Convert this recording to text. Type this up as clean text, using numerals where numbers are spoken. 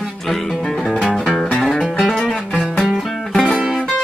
Through.